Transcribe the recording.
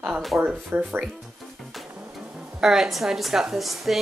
or for free. Alright, so I just got this thing.